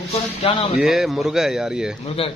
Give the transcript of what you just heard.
क्या नाम है? ये मुर्गा है यार, ये मुर्गा।